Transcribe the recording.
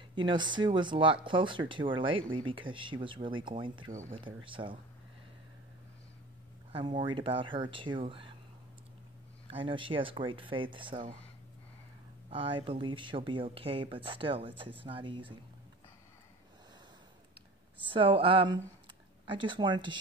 You know, Sue was a lot closer to her lately because she was really going through it with her, so I'm worried about her too. I know she has great faith, so I believe she'll be okay, but still, it's not easy. So I just wanted to